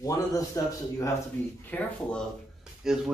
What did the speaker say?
One of the steps that you have to be careful of is when